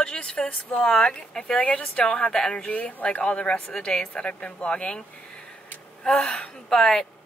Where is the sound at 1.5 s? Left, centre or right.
Left.